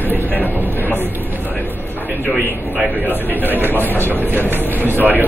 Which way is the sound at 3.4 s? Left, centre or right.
Right.